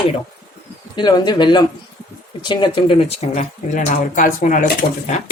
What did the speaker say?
விடும். இதில் வந்து வெல்லம் சின்ன துண்டுன்னு வச்சுக்கோங்களேன். இதில் நான் ஒரு 1/4 ஸ்பூன் அளவுக்கு போட்டுட்டேன்.